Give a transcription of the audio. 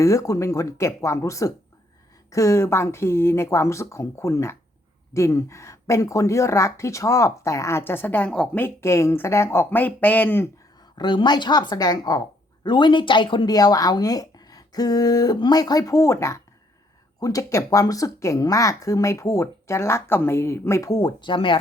รือคุณเป็นคนเก็บความรู้สึก คือบางทีในความรู้สึกของคุณน่ะ ดินเป็นคนที่รักที่ชอบ แต่อาจจะแสดงออกไม่เก่ง แสดงออกไม่เป็น หรือไม่ชอบแสดงออก รู้ไว้ในใจคนเดียวอะเอางี้ คือไม่ค่อยพูดอ่ะ คุณจะเก็บความรู้สึกเก่งมาก คือไม่พูด จะรักก็ไม่พูด จะไม่